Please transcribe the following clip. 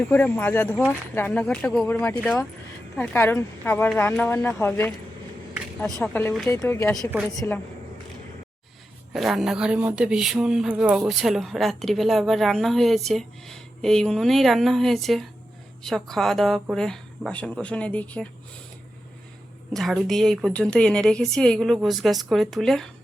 করে মাজা ধোয়া, রান্নাঘরটা গোবর মাটি দেওয়া, তার কারণ আবার রান্না বান্না হবে। আর সকালে উঠেই তো গ্যাসে করেছিলাম। রান্নাঘরের মধ্যে ভীষণভাবে অগোছালো। রাত্রিবেলা আবার রান্না হয়েছে, এই উনুনেই রান্না হয়েছে। সব খাওয়া দাওয়া করে বাসন কোসন এদিকে ঝাড়ু দিয়ে এই পর্যন্ত এনে রেখেছি, এইগুলো গোছ গাছ করে তুলে।